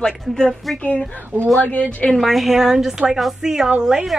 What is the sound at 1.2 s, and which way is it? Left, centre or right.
Speech, right.